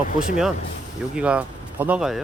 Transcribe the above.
보시면 여기가 번화가예요.